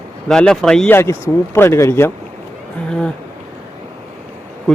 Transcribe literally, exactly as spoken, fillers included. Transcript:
നല്ല ഫ്രൈ ആക്കി സൂപ്പറായിട്ട് കഴിക്കാം. ആ.